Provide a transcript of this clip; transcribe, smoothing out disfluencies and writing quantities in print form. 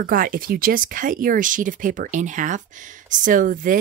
Forgot, if you just cut your sheet of paper in half, so